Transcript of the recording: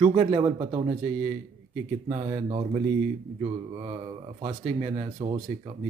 Sugar level पता होना चाहिए कि कितना है। नॉर्मली जो फास्टिंग में ना 100 से कम।